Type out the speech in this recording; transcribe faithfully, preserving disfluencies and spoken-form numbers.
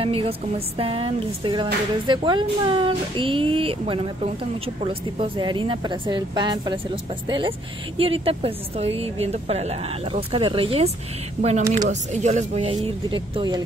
Amigos, ¿cómo están? Les estoy grabando desde Walmart y bueno, me preguntan mucho por los tipos de harina para hacer el pan, para hacer los pasteles, y ahorita pues estoy viendo para la, la rosca de Reyes. Bueno amigos, yo les voy a ir directo y al